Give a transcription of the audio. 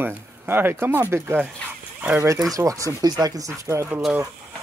All right, come on, big guy. All right, thanks for watching. Please like and subscribe below.